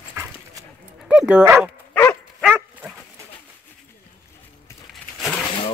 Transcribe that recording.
Good girl.